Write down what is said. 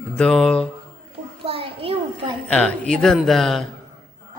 ഇതോ? ആ, ഇതെന്താ?